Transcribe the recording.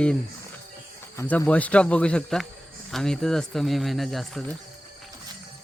आमचा bus stop बघू शकता. आम्ही इथंच असतो मे महिन्यात जास्त तर.